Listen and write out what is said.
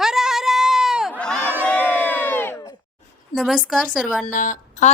हर हर. नमस्कार सर्वांना.